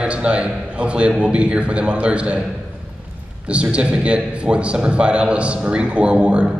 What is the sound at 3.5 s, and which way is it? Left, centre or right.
A man's voice, centre.